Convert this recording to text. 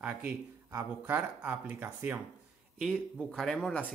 Aquí, a buscar aplicación. Y buscaremos la